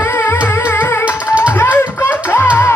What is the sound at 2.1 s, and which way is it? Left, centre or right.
Music, left.